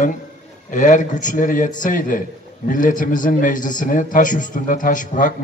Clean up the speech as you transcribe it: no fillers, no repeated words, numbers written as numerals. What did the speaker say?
Eğer güçleri yetseydi milletimizin meclisini taş üstünde taş bırakmayacaklardı.